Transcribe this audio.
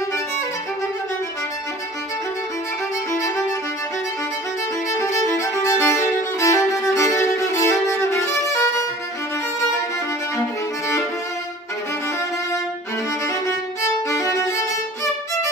(no speech)